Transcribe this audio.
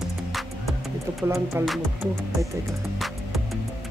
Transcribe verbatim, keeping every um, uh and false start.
Ito pala ang kalmot ko. Ay, teka.